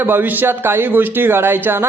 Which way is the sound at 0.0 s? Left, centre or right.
Right.